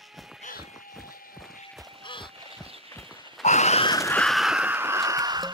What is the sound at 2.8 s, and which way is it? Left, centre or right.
Clip-clop, centre.